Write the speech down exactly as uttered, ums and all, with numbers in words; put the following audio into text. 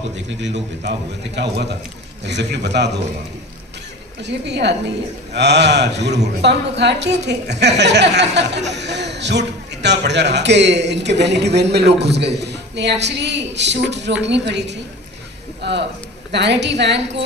को देखने के लिए लोग बेताब हुए थे, क्या हुआ था एग्जैक्टली बता दो। मुझे भी याद नहीं है। हाँ, झूठ बोल रहे। पंख उखाड़ लिए थे। शूट इतना बढ़िया रहा। इनके इनके वैनिटी वैन में लोग घुस गए थे। नहीं, एक्चुअली शूट रोकनी पड़ी थी, वैनिटी वैन को।